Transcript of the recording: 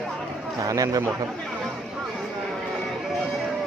หนาแน่นไปหมดครับ